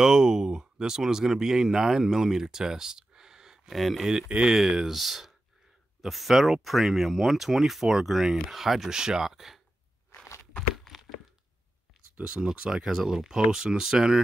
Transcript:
Oh, this one is going to be a 9mm test, and it is the Federal Premium 124 grain Hydrashok. This one looks like has a little post in the center.